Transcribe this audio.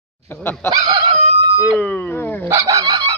Ooh.